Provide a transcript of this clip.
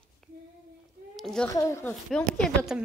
Ik zag even een filmpje dat een